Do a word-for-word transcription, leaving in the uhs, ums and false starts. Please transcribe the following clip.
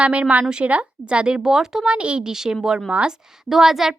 নামের মানুষেরা, যাদের বর্তমান এই ডিসেম্বর মাস দু হাজার।